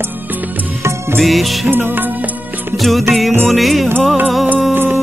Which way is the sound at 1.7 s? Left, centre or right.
Right.